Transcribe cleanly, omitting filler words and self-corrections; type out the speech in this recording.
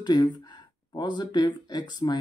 Positive x minus.